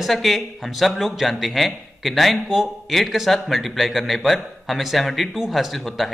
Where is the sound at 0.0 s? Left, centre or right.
Centre.